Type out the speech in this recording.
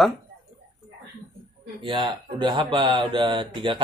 Ya udah apa? Udah 3.